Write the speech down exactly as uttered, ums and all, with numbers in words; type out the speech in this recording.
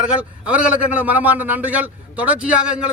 அவர்களுக்கு எங்களது மனமார்ந்த நன்றிகள். தொடர்ச்சியாக எங்களது.